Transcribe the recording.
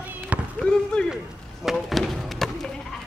Look at this nigga. Smoke.